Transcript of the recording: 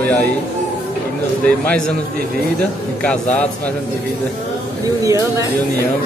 Aí, que nos dê mais anos de vida, de casados, mais anos de vida. De união, né? De união.